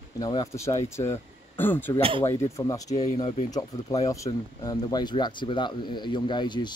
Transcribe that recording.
You know, I have to say to react the way he did from last year, you know, being dropped for the playoffs and the way he's reacted with that at a young age is.